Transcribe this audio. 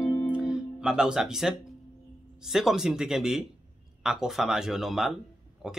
M ap ba ou sa pi senp. Se kòmsi m te kenbe akò fa majè nòmal, ok.